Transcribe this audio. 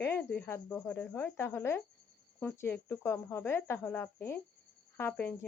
2 হাত বহরের হয় তাহলে কুচি একটু কম হবে, তাহলে আপনি হাফ ইঞ্চি।